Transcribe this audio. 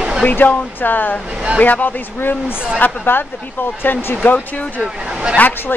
We don't, we have all these rooms up above that people tend to go to actually.